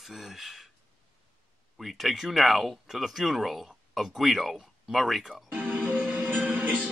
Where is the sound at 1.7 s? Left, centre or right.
Centre.